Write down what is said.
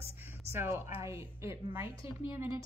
So it might take me a minute.